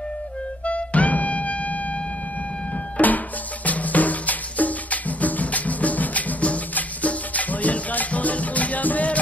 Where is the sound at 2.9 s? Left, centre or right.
Left.